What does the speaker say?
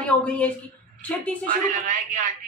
हो गई है इसकी, छेती से शुरू। लगाएगी आंटी।